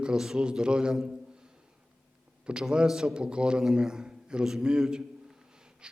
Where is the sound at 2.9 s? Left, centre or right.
Centre.